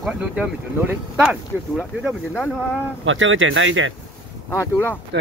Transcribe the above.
块路这么就努力，但就走了，就这么简单了。哦，这个简单一点。啊，走了。对。